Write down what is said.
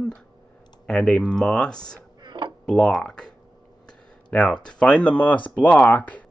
And a moss block. Now, to find the moss block,